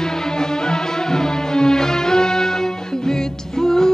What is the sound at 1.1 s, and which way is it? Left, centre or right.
Music, left.